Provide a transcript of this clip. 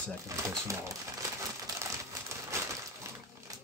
Second, I go slow.